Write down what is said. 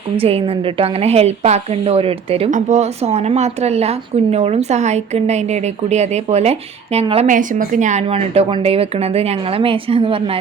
ചെയ്യുന്നുണ്ട് കേട്ടോ. അങ്ങനെ ഹെൽപ്പ് ആക്കുന്നുണ്ട് ഓരോരുത്തരും. അപ്പോൾ സോന മാത്രമല്ല, കുഞ്ഞോളും സഹായിക്കുന്നുണ്ട് അതിന്റെ ഇടയിൽ കൂടി. അതേപോലെ ഞങ്ങളെ മേശമ്മക്ക് ഞാനുമാണ് കേട്ടോ കൊണ്ടുപോയി വെക്കണത്. ഞങ്ങളെ മേശ എന്ന് പറഞ്ഞാൽ.